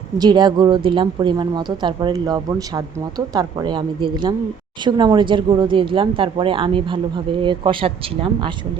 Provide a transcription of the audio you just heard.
জিরা গুঁড়ো দিলাম পরিমাণ মতো, তারপরে লবণ স্বাদ মতো, তারপরে আমি দিয়ে দিলাম শুকনা মরিচের গুঁড়ো দিয়ে দিলাম। তারপরে আমি ভালোভাবে কষাচ্ছিলাম। আসলে।